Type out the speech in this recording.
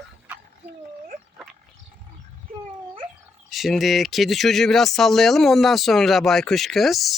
Şimdi kedi çocuğu biraz sallayalım, ondan sonra baykuş kız.